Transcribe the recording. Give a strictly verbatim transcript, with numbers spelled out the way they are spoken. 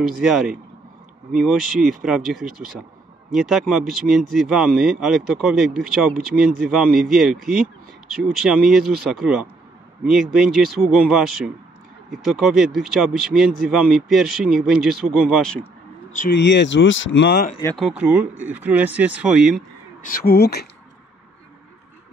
Z wiary, w miłości i w prawdzie Chrystusa. Nie tak ma być między wami, ale ktokolwiek by chciał być między wami wielki, czyli uczniami Jezusa, Króla, niech będzie sługą waszym. I ktokolwiek by chciał być między wami pierwszy, niech będzie sługą waszym. Czyli Jezus ma jako król w królestwie swoim sług.